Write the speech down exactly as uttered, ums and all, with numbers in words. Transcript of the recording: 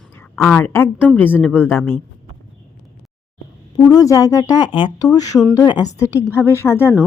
আর একদম রিজনেবল দামে। পুরো জায়গাটা এত সুন্দর অ্যাস্থেটিকভাবে সাজানো।